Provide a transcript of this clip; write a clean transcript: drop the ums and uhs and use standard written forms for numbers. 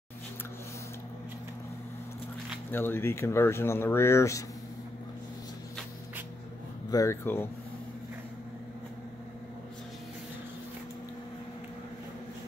LED conversion on the rears. Very cool.